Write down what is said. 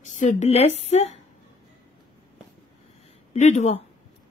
Se blesse le doigt.